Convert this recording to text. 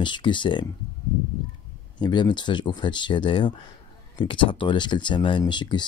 ماشي QCM، يعني بلا ما تفاجئوا في هادشي هدايا، كيتحطوا على شكل تمارين ماشي.